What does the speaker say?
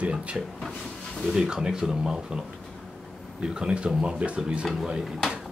And check whether it connects to the mouth or not. If it connects to the mouth, that's the reason why it.